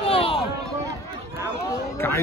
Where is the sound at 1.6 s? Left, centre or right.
Centre.